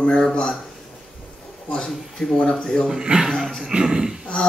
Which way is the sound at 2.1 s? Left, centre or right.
Centre.